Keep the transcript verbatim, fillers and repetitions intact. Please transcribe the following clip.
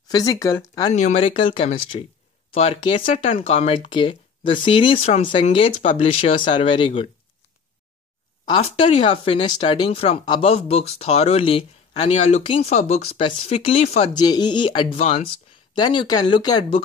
Physical and Numerical Chemistry. For K SET and COMEDK, the series from Cengage Publishers are very good. After you have finished studying from above books thoroughly and you are looking for books specifically for J E E Advanced, then you can look at books.